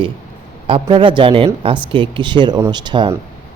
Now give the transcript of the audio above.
আপনারা জানেন আজকে কিসের অনুষ্ঠান?